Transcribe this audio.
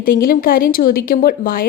എന്തെങ്കിലും കാര്യം ചോദിക്കുമ്പോൾ വായ